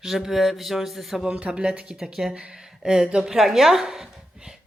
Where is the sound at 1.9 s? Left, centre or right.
Centre.